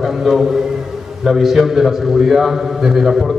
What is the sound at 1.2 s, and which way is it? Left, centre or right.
A man's voice, centre.